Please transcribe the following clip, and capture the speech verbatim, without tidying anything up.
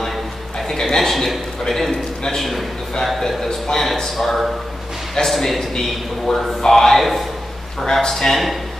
I think I mentioned it, but I didn't mention the fact that those planets are estimated to be of order five, perhaps ten.